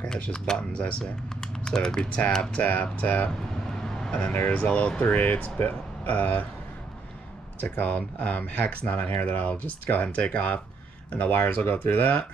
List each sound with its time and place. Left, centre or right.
0.0 s speech: centre
2.7 s speech: left
3.7 s vehicle: centre
4.1 s speech: left
7.7 s speech: left